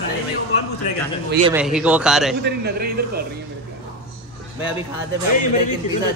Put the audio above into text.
कौन पूछ रहा है? ये मैं ही वो खा रहे हैं। तेरी नजरें इधर पड़ रही हैं मेरे। मैं अभी खाते हैं, लेकिन पिज़्ज़ा।